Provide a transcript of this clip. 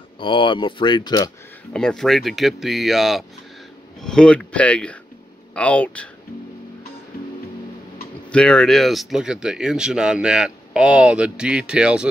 Oh, I'm afraid to get the hood peg out. There it is. Look at the engine on that. Oh, the details.